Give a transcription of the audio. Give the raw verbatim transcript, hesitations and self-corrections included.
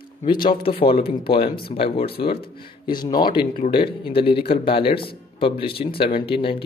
Which of the following poems by Wordsworth is not included in the Lyrical Ballads published in seventeen ninety?